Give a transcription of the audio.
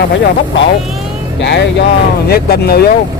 Phải do tốc độ chạy, do nhiệt tình rồi vô.